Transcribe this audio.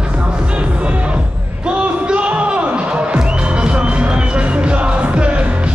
Boston!